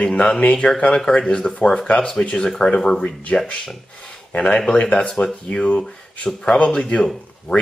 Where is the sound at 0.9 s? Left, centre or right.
Centre.